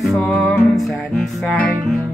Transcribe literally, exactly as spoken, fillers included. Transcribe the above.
Phone, fighting, fighting.